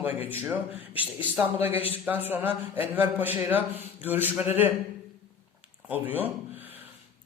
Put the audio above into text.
Geçiyor. İşte İstanbul'a geçtikten sonra Enver Paşa ile görüşmeleri oluyor.